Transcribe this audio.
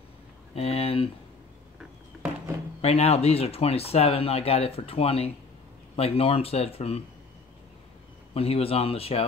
And right now these are 27. I got it for 20, like Norm said from when he was on the show.